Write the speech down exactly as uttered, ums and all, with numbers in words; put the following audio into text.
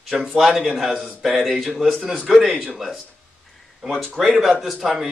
Jim Flanagan has his bad agent list and his good agent list. And what's great about this time of